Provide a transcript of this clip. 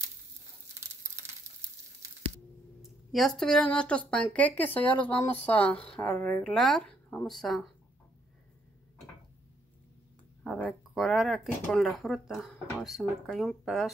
Ya estuvieron nuestros panqueques, ya los vamos a arreglar. Vamos a decorar aquí con la fruta. Ay, se me cayó un pedazo.